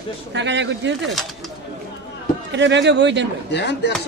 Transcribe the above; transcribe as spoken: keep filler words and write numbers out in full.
টাকা যা করতে তো এটা ব্যাগে বই দেন ভাই। দেন।